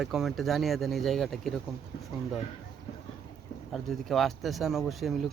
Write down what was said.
কমেন্টে জানিয়ে দেন এই জায়গাটা কীরকম সুন্দর। আর যদি কেউ আসতে চান অবশ্যই আমি।